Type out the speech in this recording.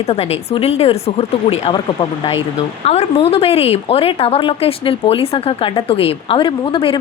തന്നെ സുനിലിന്റെ ഒരു സുഹൃത്തു കൂടി അവർക്കൊപ്പമുണ്ടായിരുന്നു. അവർ മൂന്നുപേരെയും ഒരേ ടവർ ലൊക്കേഷനിൽ പോലീസ് സംഘം കണ്ടെത്തുകയും അവർ മൂന്നുപേരും